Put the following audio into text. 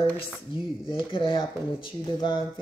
That could have happened with you, Divine.